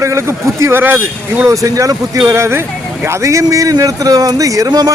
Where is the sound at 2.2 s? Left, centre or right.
Right.